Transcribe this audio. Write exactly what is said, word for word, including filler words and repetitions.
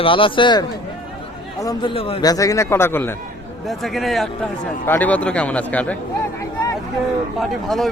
ভালো আছেন? আলহামদুলিল্লাহ ভাই। বেচা কিনা কটা করলেন? বেচা কিনে একটা আছে। পাটিপত্র কেমন আজকে হাটে? আজকে পার্টি ভালো।